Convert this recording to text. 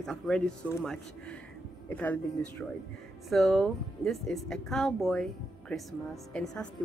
I've read it so much, it has been destroyed. So this is A Cowboy Christmas, and it has to